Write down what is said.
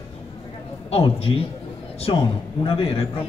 Oggi sono una vera e propria